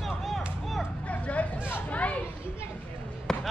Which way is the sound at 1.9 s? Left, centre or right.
Left.